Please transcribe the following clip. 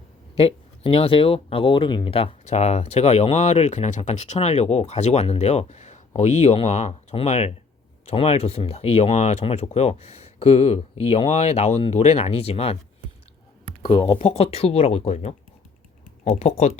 네, 안녕하세요. 악어오름입니다. 자, 제가 영화를 그냥 잠깐 추천하려고 가지고 왔는데요. 이 영화 정말 정말 좋습니다. 이 영화 정말 좋고요. 이 영화에 나온 노래는 아니지만 어퍼컷 튜브라고 있거든요. 어퍼컷.